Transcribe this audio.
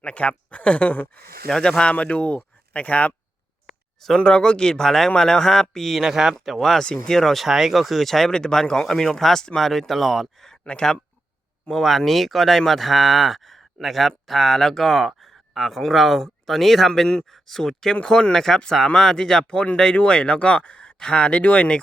นะครับ เดี๋ยวจะพามาดูนะครับ ส่วนเราก็กรีดผ่าแล้งมาแล้ว 5 ปีนะครับ แต่ว่าสิ่งที่เราใช้ก็คือใช้ผลิตภัณฑ์ของอะมิโนพลัสมาโดยตลอดนะครับ เมื่อวานนี้ก็ได้มาทานะครับ ทาแล้วก็ของเราตอนนี้ทำเป็นสูตรเข้มข้นนะครับ สามารถที่จะพ่นได้ด้วย แล้วก็ทาได้ด้วยใน